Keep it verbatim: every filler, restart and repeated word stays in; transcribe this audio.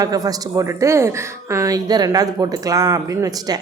First போட்டுட்டு இதை ரெண்டாவது போட்டுக்கலாம் அப்படின்னு வச்சுட்டேன்.